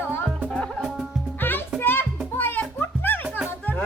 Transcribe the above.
আইছে বইয়ের কুটনামি করার জন্য।